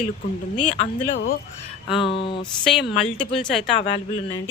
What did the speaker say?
Look ఉంటుంది. అందులో same multiples అయితే అవైలబుల్ ఉన్నాయండి.